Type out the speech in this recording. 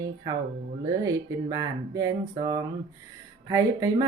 เข้าเลยเป็นบ้านแบ่งสอง ไผไปมา